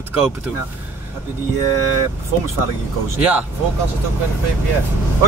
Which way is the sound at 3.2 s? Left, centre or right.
Right.